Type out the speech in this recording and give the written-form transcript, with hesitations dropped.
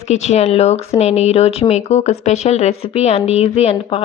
Kitchen and vlogs. నేను ఈరోజు మీకు ఒక special recipe and easy and fast.